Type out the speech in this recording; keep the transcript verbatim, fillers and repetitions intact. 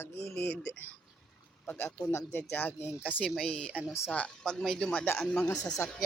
Gilid pag ako nagja-jogging kasi may ano sa pag may dumadaan mga sasakyan.